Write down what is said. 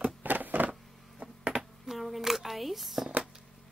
Now we're going to do ice.